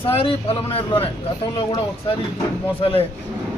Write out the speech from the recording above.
ఒకసారి పలమనేరులోనే గతంలో కూడా ఒకసారి ఇటువంటి మోసాలే.